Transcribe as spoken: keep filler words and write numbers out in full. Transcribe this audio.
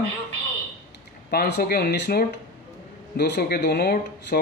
पाँच सौ के उन्नीस नोट, दो सौ के दो नोट, सौ।